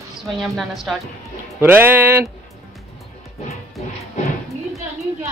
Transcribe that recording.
सवैयाँ बनाना start. Hurain.